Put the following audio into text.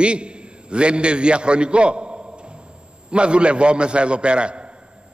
Δεν είναι διαχρονικό; Μα δουλευόμεθα εδώ πέρα.